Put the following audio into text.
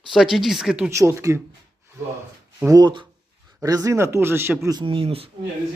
Кстати, диски тут чіткі. Да. Вот. Резина тоже ще плюс-мінус. Не,